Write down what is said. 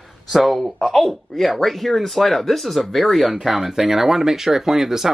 So, oh, yeah, right here in the slide out. This is a very uncommon thing, and I wanted to make sure I pointed this out.